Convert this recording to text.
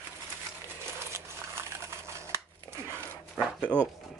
Wrap it up.